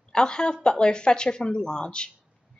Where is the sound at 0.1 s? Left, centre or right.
Left.